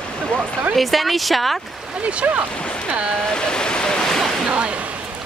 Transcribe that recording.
The what, sorry? Is there any shark? Any sharks? No, I don't think so. Not tonight.